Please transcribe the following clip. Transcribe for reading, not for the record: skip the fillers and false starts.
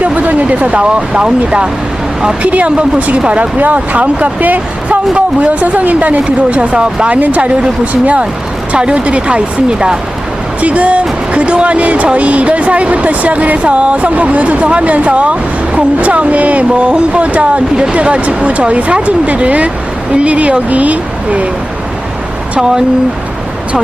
부정에 대해서 나옵니다. 필히 한번 보시기 바라고요. 다음 카페 선거 무효소송인단에 들어오셔서 많은 자료를 보시면 자료들이 다 있습니다. 지금 그동안에 저희 1월 4일부터 시작을 해서 선거 무효소송하면서 공청회, 뭐 홍보전 비롯해가지고 저희 사진들을 일일이 여기 전.